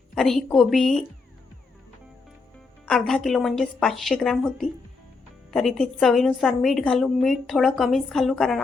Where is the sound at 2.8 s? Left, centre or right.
Centre.